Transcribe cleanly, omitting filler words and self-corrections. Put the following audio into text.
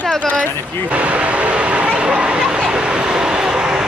Now, guys. And if you.